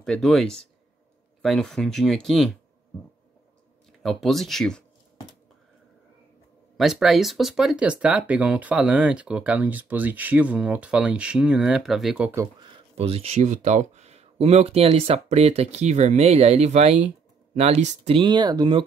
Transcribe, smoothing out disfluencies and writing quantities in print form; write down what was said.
P2, vai no fundinho aqui, é o positivo. Mas para isso você pode testar, pegar um alto-falante, colocar num dispositivo, um alto-falantinho, né, para ver qual que é o positivo e tal. O meu que tem a lista preta aqui, vermelha, ele vai na listrinha do meu.